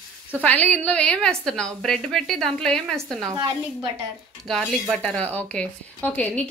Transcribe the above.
So ఫైనల్గా ఇందులో ఏం వేస్తున్నావు? బ్రెడ్ పెట్టి దాంట్లో ఏం వేస్తున్నావు? Garlic butter. Garlic butter. Okay okay. నీకు.